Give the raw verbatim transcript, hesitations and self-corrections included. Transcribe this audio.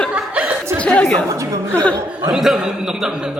최악이야. 농담, 농담, 농담.